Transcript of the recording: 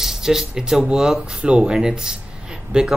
It's a workflow, and it's become